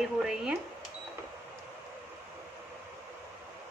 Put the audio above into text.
हो रही हैं।